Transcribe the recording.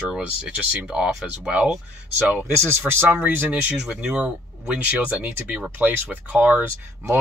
It just seemed off as well. So this is for some reason issues with newer windshields that need to be replaced with cars.